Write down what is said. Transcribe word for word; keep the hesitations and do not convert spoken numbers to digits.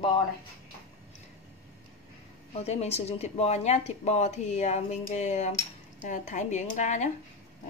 Bò này. Đầu tiên mình sử dụng thịt bò nhá. Thịt bò thì mình về thái miếng ra nhá.